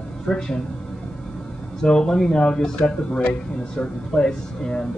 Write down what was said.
friction. So let me now just set the brake in a certain place and